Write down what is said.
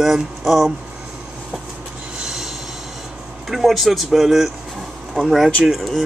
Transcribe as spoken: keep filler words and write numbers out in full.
Them. Um, pretty much that's about it on Ratchet. I mean,